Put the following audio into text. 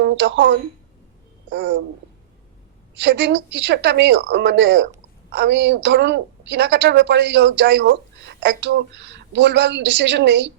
তখন সেদিন কিছু একটা আমি মানে আমি ধরুন কেনাকাটার ব্যাপারেই হোক যাই হোক একটু ভুলভাল ডিসিশন নেই।